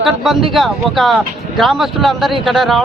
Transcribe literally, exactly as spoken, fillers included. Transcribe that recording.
పకడ్బందీగా ఒక గ్రామస్తులందరూ ఇక్కడ రావడం.